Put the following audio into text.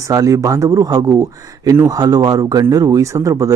ಸಾಲಿ ಬಾಂಧವರು ಹಾಗೂ ಇನ್ನೂ ಹಲವಾರು ಗಣ್ಯರು ಈ ಸಂದರ್ಭದಲ್ಲಿ.